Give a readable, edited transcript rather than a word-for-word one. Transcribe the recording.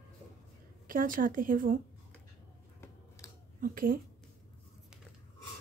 क्या चाहते हैं वो? ओके।